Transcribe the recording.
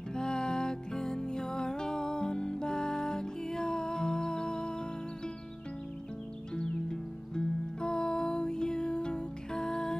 Back in your own backyard. Oh, you can.